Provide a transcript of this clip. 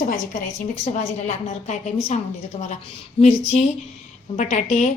भाजी करायची. मिक्स भाजीला लागणार काय काय मी सांगून देते तुम्हाला. मिरची, बटाटे.